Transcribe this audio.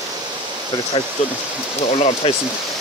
저기 차 좀 올라가면 차 있습니다.